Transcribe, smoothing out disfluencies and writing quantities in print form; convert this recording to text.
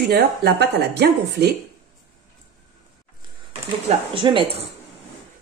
Une heure, la pâte, elle a bien gonflé. Donc là, je vais mettre.